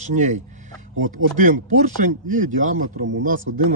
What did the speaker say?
От один поршень і діаметром у нас 1.